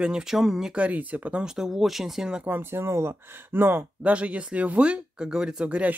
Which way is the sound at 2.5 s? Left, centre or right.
Right.